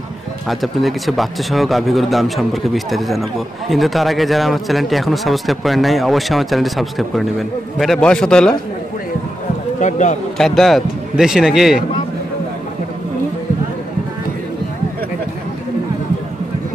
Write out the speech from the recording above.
আজ আপনাদের কিছু বাচ্চা সহ গাভী গরুর দাম সম্পর্কে বিস্তারিত জানাবো, কিন্তু তার আগে যারা আমার চ্যানেলটি এখনও সাবস্ক্রাইব করেন নাই অবশ্যই আমার চ্যানেলটি সাবস্ক্রাইব করে নেবেন। ভাইটা বয়স কত হলো? চার দাঁত। দেশি নাকি?